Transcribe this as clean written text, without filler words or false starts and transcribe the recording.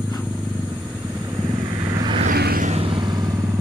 (no speech)